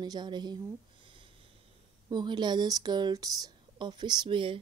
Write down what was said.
जा रही हूँ वो है leather skirts office wear.